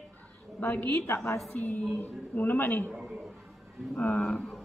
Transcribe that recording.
Bagi tak basi. Oh, nampak ni? Ha.